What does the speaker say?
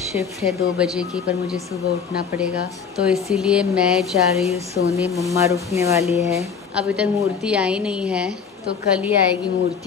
Shift है 2 बजे की, पर मुझे सुबह उठना पड़ेगा, तो इसीलिए मैं जा रही हूँ सोने। मम्मा रुकने वाली है। अभी तक मूर्ति आई नहीं है, तो कल ही आएगी मूर्ति।